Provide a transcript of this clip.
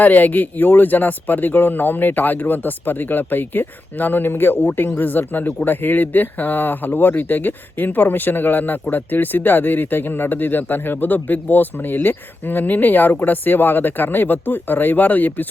ಒಟ್ಟಾರೆಯಾಗಿ ಏಳು ಜನ ಸ್ಪರ್ಧಿಗಳು ನಾಮಿನೇಟ್ ಆಗಿರುವಂಥ ಸ್ಪರ್ಧಿಗಳ ಪೈಕಿ ನಾನು ನಿಮಗೆ ವೋಟಿಂಗ್ ರಿಸಲ್ಟ್ನಲ್ಲಿ ಕೂಡ ಹೇಳಿದ್ದೆ, ಹಲವಾರು ರೀತಿಯಾಗಿ ಇನ್ಫಾರ್ಮೇಷನ್ಗಳನ್ನು ಕೂಡ ತಿಳಿಸಿದ್ದೆ. ಅದೇ ರೀತಿಯಾಗಿ ನಡೆದಿದೆ ಅಂತ ಹೇಳ್ಬೋದು. ಬಿಗ್ ಬಾಸ್ ಮನೆಯಲ್ಲಿ ನಿನ್ನೆ ಯಾರು ಕೂಡ ಸೇವ್ ಆಗದ ಕಾರಣ ಇವತ್ತು ರವಿವಾರ ಎಪಿಸೋಡ್.